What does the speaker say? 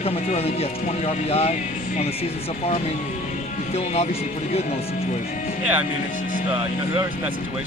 Coming through, I think you have 20 RBI on the season so far. I mean, you're feeling obviously pretty good in those situations. Yeah, I mean, it's just, you know, whoever's in that situation.